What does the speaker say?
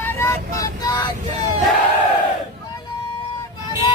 Bharat माता की.